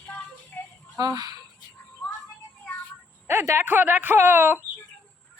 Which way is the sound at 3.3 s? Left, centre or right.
Right.